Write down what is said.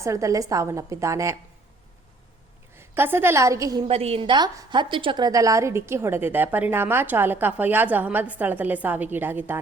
ಸ್ಥಳದಲ್ಲೇ ಸಾವನ್ನಪ್ಪಿದ್ದಾನೆ. ಕಸದ ಲಾರಿಗೆ ಹಿಂಬದಿಯಿಂದ 10 ಚಕ್ರದ ಲಾರಿ ಡಿಕ್ಕಿ ಹೊಡೆದಿದೆ. ಪರಿಣಾಮ ಚಾಲಕ ಫಯಾಜ್ ಅಹಮದ್ ಸ್ಥಳದಲ್ಲೇ ಸಾವಿಗೀಡಾಗಿದ್ದಾನೆ.